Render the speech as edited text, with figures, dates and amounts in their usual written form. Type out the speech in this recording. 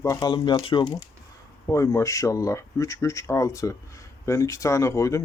Bakalım yatıyor mu? Oy maşallah. 3 3 6. Ben iki tane koydum.